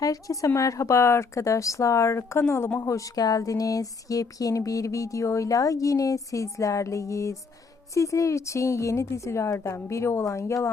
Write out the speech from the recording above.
Herkese merhaba arkadaşlar. Kanalıma hoş geldiniz. Yepyeni bir videoyla yine sizlerleyiz. Sizler için yeni dizilerden biri olan Yalan